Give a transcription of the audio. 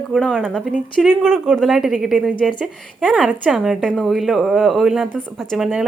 ഗുണമാണ്. എന്നാൽ പിന്നെ ഇച്ചിരിയും കൂടെ കൂടുതലായിട്ടിരിക്കട്ടെ എന്ന് വിചാരിച്ച് ഞാൻ അരച്ചാണ് കേട്ടോ ഇന്ന് ഓയിലിനകത്ത് പച്ചമരുന്നുകൾ.